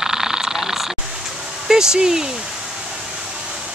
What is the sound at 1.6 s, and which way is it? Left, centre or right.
Speech, centre.